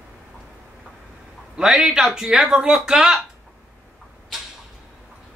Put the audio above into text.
Lady, don't you ever look up?